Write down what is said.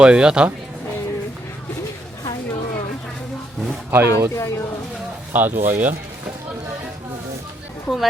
좋아요야 다? 네. 다요. 응? 다요. 좋아요. 다 좋아요야?